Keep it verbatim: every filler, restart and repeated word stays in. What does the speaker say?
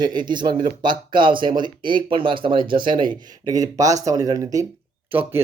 એ ત્રીસ માર્ક મિત્રો પાક્કા આવશે, એમાંથી એક પણ માર્ક્સ તમારે જશે નહીં. એટલે કે પાસ થવાની રણનીતિ ચોક્કસ.